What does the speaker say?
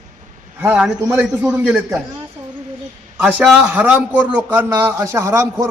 हा, आणि तुम्हाला इथं सोडून गेलेत काय? हा, सोडून गेले. अशा हरामखोर लोकांना, अशा हरामखोर.